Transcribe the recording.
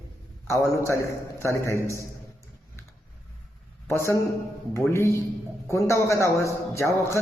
आवानु चालीत आहेस. पसंत बोली कोणता वखत आवस? ज्या वखत.